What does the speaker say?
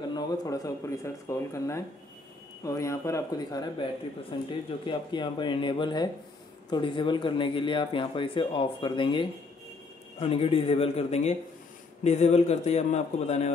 करना होगा, थोड़ा सा ऊपर की साइड स्क्रॉल करना है और यहाँ पर आपको दिखा रहा है बैटरी परसेंटेज, जो कि आपकी यहाँ पर इनेबल है। तो डिसेबल करने के लिए आप यहाँ पर इसे ऑफ कर देंगे, यानी कि डिसेबल कर देंगे। डिसेबल करते ही अब मैं आपको बताने